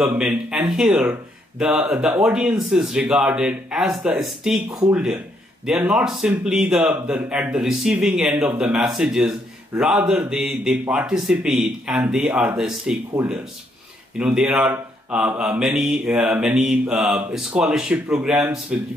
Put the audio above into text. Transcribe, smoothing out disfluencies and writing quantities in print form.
Government, and here the audience is regarded as the stakeholder. They are not simply the at the receiving end of the messages, rather they participate and they are the stakeholders. You know, there are many scholarship programs